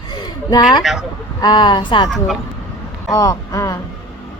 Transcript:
นะ สาธุ ออก